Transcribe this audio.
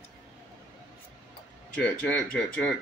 Check, check, check, check.